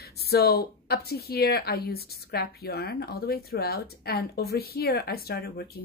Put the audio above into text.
So up to here, I used scrap yarn all the way throughout, and over here, I started working